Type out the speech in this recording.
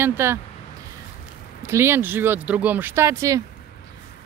Клиент живет в другом штате.